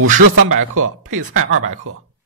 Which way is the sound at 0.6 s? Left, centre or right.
Right.